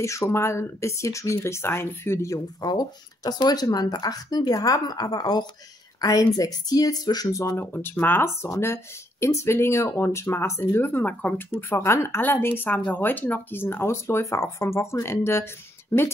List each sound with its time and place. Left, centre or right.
0.0 s speech: left
2.3 s a woman's voice: left
7.6 s speech: left
11.7 s speech: left